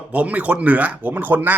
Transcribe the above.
ผมเป็นคนเหนือ ผมเป็นคนน่าน